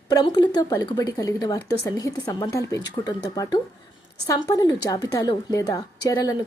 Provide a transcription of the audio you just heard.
ప్రముఖులతో పలుకుబడి కలిగిన వారితో సన్నిహిత సంబంధాలు పెంచుకోవడంతో పాటు సంపన్నులు జాబితాలో లేదా చేరాలను.